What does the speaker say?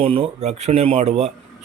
ರಕ್ಷಣೆ ಮಾಡುವ.